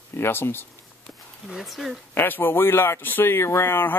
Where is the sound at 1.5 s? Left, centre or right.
Centre.